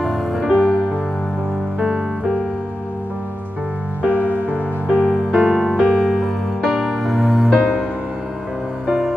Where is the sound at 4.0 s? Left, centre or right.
Right.